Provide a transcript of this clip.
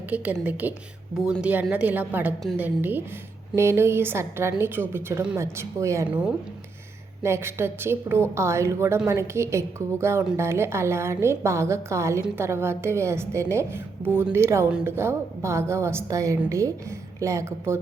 కిందకి బూందీ అన్నది ఇలా పడుతుందండి. నేను ఈ సట్రాన్ని చూపించడం మర్చిపోయాను. నెక్స్ట్ వచ్చి ఇప్పుడు ఆయిల్ కూడా మనకి ఎక్కువగా ఉండాలి. అలా అని బాగా కాలిన తర్వాతే వేస్తేనే బూందీ రౌండ్గా బాగా వస్తాయండి. లేకపోతే.